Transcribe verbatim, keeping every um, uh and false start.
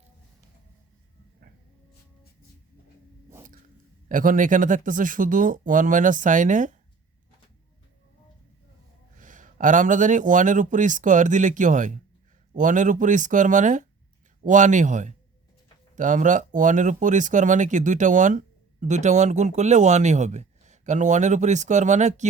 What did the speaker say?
এখন এখানে থাকতেছে শুধু one minus sine এ। আর আমরা জানি ওয়ানের উপর স্কোয়ার দিলে কি হয়? ওয়ানের উপর স্কোয়ার মানে ওয়ানই হয়। তা আমরা ওয়ানের উপর স্কোয়ার মানে কি? দুইটা ওয়ান, দুইটা ওয়ান গুণ করলে ওয়ানই হবে, কারণ ওয়ানের উপর স্কোয়ার মানে কি?